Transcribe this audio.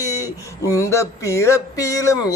இந்த பிறப்பிலும்.